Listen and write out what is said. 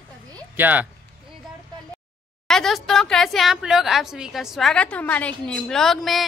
क्या? हाय दोस्तों, कैसे हैं आप लोग? आप सभी का स्वागत है हमारे एक न्यू ब्लॉग में।